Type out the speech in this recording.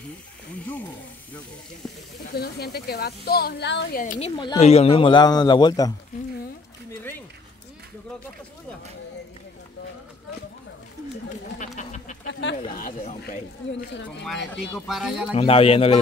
Un yugo. Es que uno siente que va a todos lados y al mismo lado. Y al mismo lado dando la vuelta. Mi ring. Yo creo que esta es suya. Con majetico para allá. Andaba viéndole.